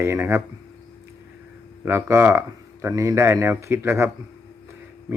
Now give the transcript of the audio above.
นะครับ แล้วก็ตอนนี้ได้แนวคิดแล้วครับ